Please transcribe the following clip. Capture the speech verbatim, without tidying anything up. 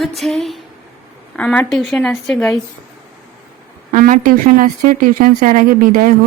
হচ্ছে আমার টিউশন আসছে গাইস, আমার টিউশন আসছে। টিউশন স্যার আগে বিদায় হোক।